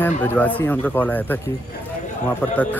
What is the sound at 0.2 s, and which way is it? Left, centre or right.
Speech, centre.